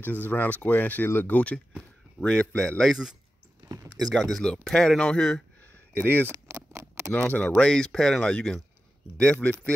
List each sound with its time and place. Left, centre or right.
0.0 s speech: left
2.1 s speech: centre
3.6 s a sound: right
4.1 s speech: centre
5.9 s speech: left
6.2 s a sound: right
7.1 s speech: left